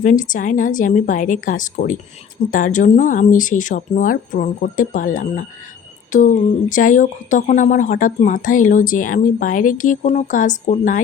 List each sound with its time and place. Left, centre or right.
0.0 s speech: left